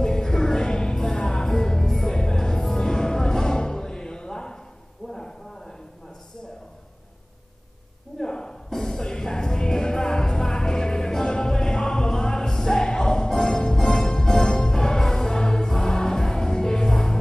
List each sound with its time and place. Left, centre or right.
0.0 s music: centre
5.0 s a sound: centre
8.2 s music: centre